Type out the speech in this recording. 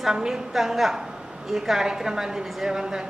సంయుక్తంగా ఈ కార్యక్రమాన్ని విజయవంతం.